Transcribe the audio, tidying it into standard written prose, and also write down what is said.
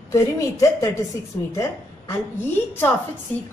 Perimeter 36 meter and each of its